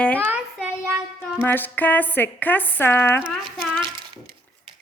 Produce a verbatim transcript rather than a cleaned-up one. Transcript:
Kasę ja to. Masz kasę, kasa. Kasa.